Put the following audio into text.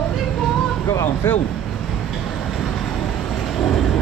Got that on film.